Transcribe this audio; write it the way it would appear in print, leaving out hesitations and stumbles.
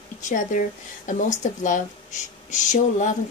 Each other the most of love, show love and